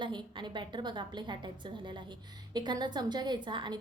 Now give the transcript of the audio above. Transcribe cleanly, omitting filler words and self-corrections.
आहे आणि बॅटर बघा आपलं ह्या टाईपचं झालेलं आहे. एखादा चमचा घ्यायचा आणि.